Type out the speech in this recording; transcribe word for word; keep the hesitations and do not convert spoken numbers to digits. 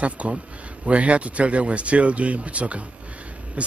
AFCON. We're here to tell them we're still doing beach soccer.